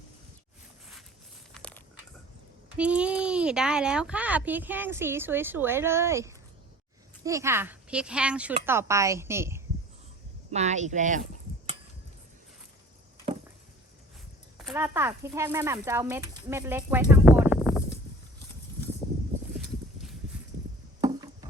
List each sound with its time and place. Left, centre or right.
1.5 s a sound: centre
2.7 s speech: centre
10.5 s speech: centre
14.6 s speech: centre
21.0 s chop: centre